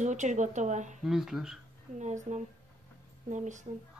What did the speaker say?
Izvučeš, gotovo je. Misliš? Ne znam. Ne mislim.